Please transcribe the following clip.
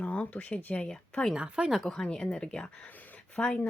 No, tu się dzieje. Fajna, fajna, kochani, energia. Fajna.